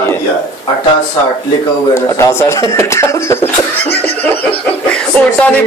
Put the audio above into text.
है। 68 लिखा हुआ है ना। 68 उल्टा नहीं।